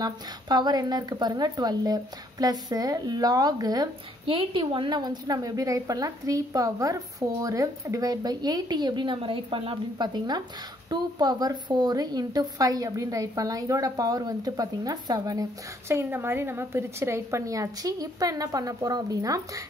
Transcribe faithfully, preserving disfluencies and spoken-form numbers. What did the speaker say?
Power என்ன இருக்குது பாருங்கள், twelve plus log eighty ஒன்னை வந்துட்டு நம்ம எப்படி ரைட் பண்ணலாம், three power four divide by eighty எப்படி நம்ம ரைட் பண்ணலாம் அப்படின்னு பார்த்தீங்கன்னா two power four into five அப்படின்னு ரைட் பண்ணலாம். இதோட பவர் வந்துட்டு பார்த்தீங்கன்னா செவனு. ஸோ இந்த மாதிரி நம்ம பிரித்து ரைட் பண்ணியாச்சு. இப்போ என்ன பண்ண போகிறோம் அப்படின்னா